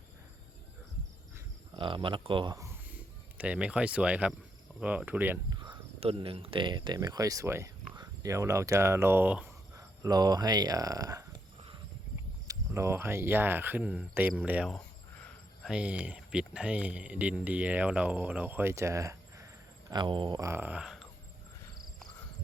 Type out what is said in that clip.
มะละกอ แต่ไม่ค่อยสวยครับ ก็ทุเรียนต้นหนึ่งแต่ไม่ค่อยสวย เดี๋ยวเราจะรอให้หญ้าขึ้นเต็มแล้ว ให้ปิดให้ดินดีแล้วเราค่อยจะเอา